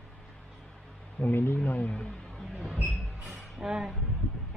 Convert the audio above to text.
ยังมีนี่หน่อย เอ้ย